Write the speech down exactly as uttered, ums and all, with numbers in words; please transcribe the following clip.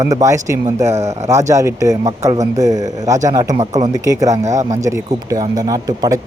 வந்து boys team வந்து ராஜா வீட்டு மக்கள் வந்து ராஜா நாட்டு மக்கள் வந்து கேட்குறாங்க மஞ்சரியை கூப்பிட்டு அந்த நாட்டு படை.